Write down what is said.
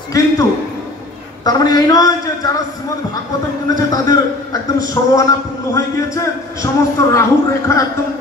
কিন্তু তার মানে এই নয় যে যারা শ্রীমদ্ ভাগবতম কিনেছে তাদের একদম 16 আনা পূর্ণ হয়ে গিয়েছে, সমস্ত রাহুর রেখা একদম।